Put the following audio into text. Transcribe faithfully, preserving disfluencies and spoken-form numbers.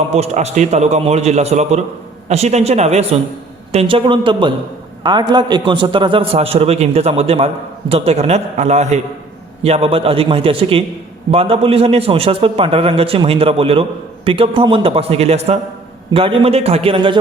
Post Ashti, तालुका मोहोळ, जिल्हा सोलापूर अशी त्यांची नावे असून त्यांच्याकडून तब्बल आठ लाख एकोणसत्तर हजार सहाशे रुपये किमतीचा मुद्देमाल जप्त करण्यात आला आहे. याबाबत अधिक माहिती अशी की बांदा पोलिसांनी संशयास्पद पांढऱ्या रंगाची महिंद्रा बोलेरो पिकअप थांबवून तपासणी केली असता गाडीमध्ये खाकी रंगाच्या.